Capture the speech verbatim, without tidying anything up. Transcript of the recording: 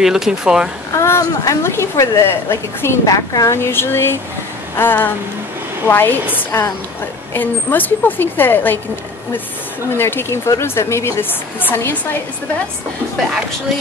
Are you looking for? Um, I'm looking for the like a clean background usually, um, light, um, and most people think that like with when they're taking photos that maybe this the sunniest light is the best, but actually.